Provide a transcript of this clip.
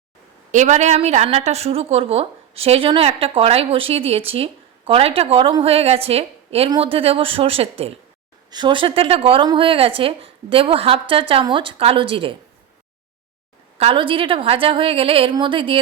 এবারে আমি রান্নাটা শুরু করব, সেই জন্য একটা কড়াই বসিয়ে দিয়েছি। কড়াইটা গরম হয়ে গেছে, এর মধ্যে দেব সর্ষের তেল। সর্ষের তেলটা গরম হয়ে গেছে, দেব হাফ চা চামচ কালো জিরে। কালো জিরেটা ভাজা হয়ে গেলে এর মধ্যে দিয়ে